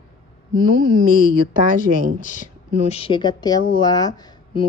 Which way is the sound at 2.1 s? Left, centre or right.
Left.